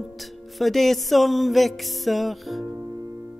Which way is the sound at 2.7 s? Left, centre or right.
Right.